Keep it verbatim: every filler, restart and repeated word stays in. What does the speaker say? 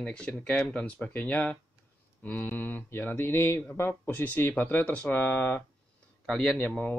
Action cam dan sebagainya. Hmm, ya nanti ini apa posisi baterai terserah kalian ya, mau.